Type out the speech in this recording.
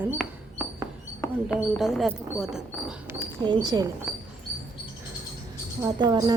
ఉంటే ఉంటుంది, లేకపోతే పోతుంది. ఏం చేయలేం. వాతావరణం.